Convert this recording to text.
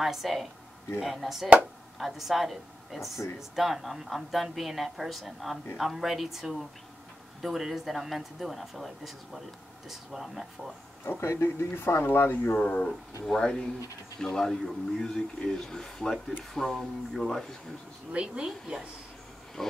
I say. Yeah. And that's it. I decided. It's done. I'm done being that person. I'm ready to do what it is that I'm meant to do, and I feel like this is what I'm meant for. Okay. Do you find a lot of your writing and a lot of your music is reflected from your life experiences? Lately, yes.